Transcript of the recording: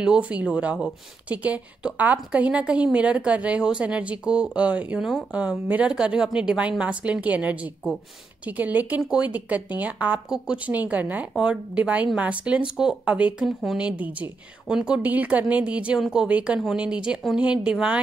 Low feel हो रहा हो, ठीक है, तो आप कहीं ना कहीं मिरर कर रहे हो उस एनर्जी को, मिरर कर रहे हो अपनी डिवाइन मैस्कुलिन की एनर्जी को, ठीक है। लेकिन कोई दिक्कत नहीं है, आपको कुछ नहीं करना है और डिवाइन मैस्कुलिन्स को अवेकन होने दीजिए, उनको डील करने दीजिए, उनको अवेकन होने दीजिए, उन्हें।